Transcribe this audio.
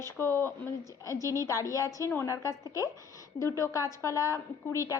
যিনি দাঁড়িয়ে আছেন ওনার কাছ থেকে দুটো কাঁচকলা 20 টাকা।